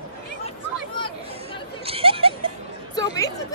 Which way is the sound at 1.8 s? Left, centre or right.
Centre.